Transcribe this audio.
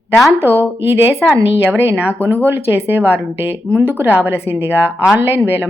దాంతో ఈ దేశాన్ని ఎవరైనా కొనుగోలు చేసేవారుంటే ముందుకు రావలసిందిగా ఆన్లైన్ వేలం.